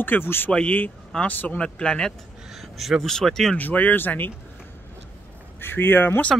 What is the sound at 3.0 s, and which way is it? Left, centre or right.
Speech, centre.